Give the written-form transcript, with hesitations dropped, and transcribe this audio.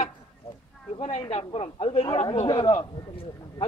ഇവൻ അതിന്റെ അപ്പുറം അത് വരുവോ?